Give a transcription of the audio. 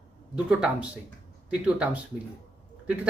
দুটো টার্মসেই, তৃতীয় টার্মস মিলিয়ে। তৃতীয়।